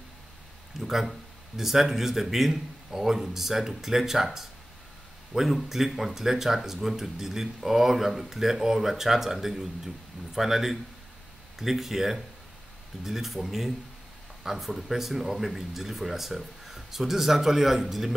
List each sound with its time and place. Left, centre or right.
0.7 s speech: centre